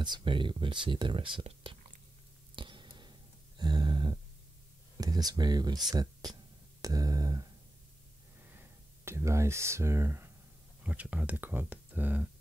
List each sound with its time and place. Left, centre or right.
0.0 s speech: centre
2.5 s a sound: centre
4.9 s speech: centre
8.5 s speech: centre